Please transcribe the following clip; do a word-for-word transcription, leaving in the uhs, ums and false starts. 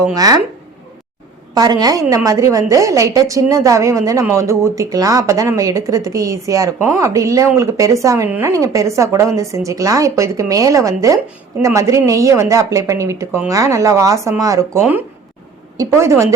பாருங்க, இந்த மாதிரி வந்து லைட்டாக சின்னதாகவே வந்து நம்ம வந்து ஊற்றிக்கலாம். அப்போ தான் நம்ம எடுக்கிறதுக்கு ஈஸியாக இருக்கும். அப்படி இல்லை உங்களுக்கு பெருசாக வேணும்னா நீங்கள் பெருசாக கூட வந்து செஞ்சுக்கலாம். இப்போ இதுக்கு மேலே வந்து இந்த மாதிரி நெய்யை வந்து அப்ளை பண்ணி விட்டுக்கோங்க. நல்லா வாசமாக இருக்கும். இப்போ இது வந்து.